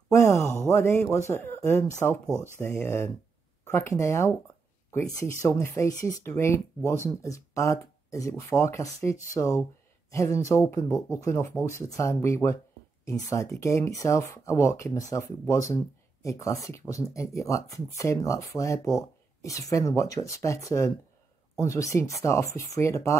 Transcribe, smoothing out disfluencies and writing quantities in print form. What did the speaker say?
Well, what a day it was at Southport today. Cracking day out. Great to see so many faces. The rain wasn't as bad as it was forecasted, so heavens open, but luckily enough, most of the time we were inside the game itself. I won't kid myself, it wasn't a classic, it lacked entertainment, lacked flair, but it's a friendly, what you expect. Unsworth seemed to start off with three at the back.